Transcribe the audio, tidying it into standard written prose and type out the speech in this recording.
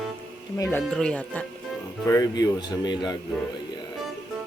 May lagro yata. Fairview sa may Lagro. Ayan.